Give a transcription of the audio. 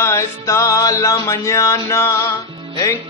Está la mañana en